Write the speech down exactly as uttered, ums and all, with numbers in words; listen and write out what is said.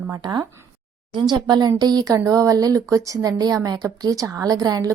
అనమాట. నిజం చెప్పాలంటే ఈ కండువా వల్లే లుక్ వచ్చిందండి ఆ మేకప్కి, చాలా గ్రాండ్ లుక్.